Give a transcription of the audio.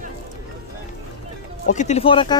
Aka, telefon raqami.